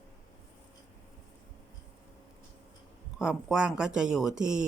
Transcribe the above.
ความกว้างก็จะอยู่ที่